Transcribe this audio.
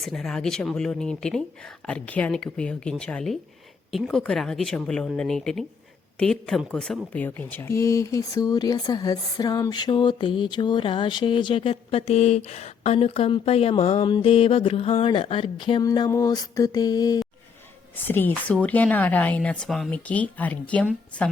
రాగి చెంబులో నీటిని అర్ఘ్యానికి ఉపయోగించాలి. ఇంకొక రాగి చెంబులో ఉన్న నీటిని తీర్థం కోసం ఉపయోగించాలి. ఏహి సూర్య సహస్రాంశో తేజో రాశే జగత్పతే అనుకంపయ మాం దేవ గృహాణ అర్ఘ్యం నమోస్తుతే. శ్రీ సూర్యనారాయణ స్వామికి అర్ఘ్యం.